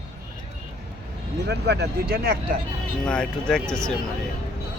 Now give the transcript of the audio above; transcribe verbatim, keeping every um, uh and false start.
নেবেন কয়টা, দুইটা না একটা? না, একটু দেখতেছি আপনার।